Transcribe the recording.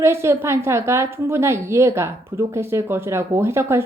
토레스 판사가 충분한 이해가 부족했을 것이라고 해석할